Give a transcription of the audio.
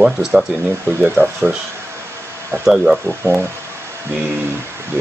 Want to start a new project afresh after you have opened the